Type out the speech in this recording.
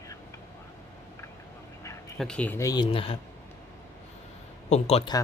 โอเค ได้ยินนะครับ ปุ่มกดครับ